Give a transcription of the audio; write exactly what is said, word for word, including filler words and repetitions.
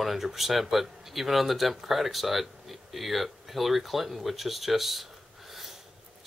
one hundred percent. But even on the Democratic side, you got Hillary Clinton, which is just...